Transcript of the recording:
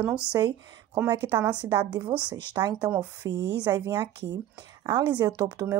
Eu não sei como é que tá na cidade de vocês, tá? Então, eu fiz, aí vim aqui, alisei o topo do meu.